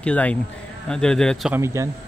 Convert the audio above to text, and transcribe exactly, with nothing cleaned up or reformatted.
Line. Uh, dire-diretso kami dyan.